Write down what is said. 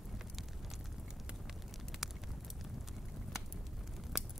(no speech)